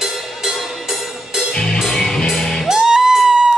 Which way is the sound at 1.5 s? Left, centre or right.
Centre.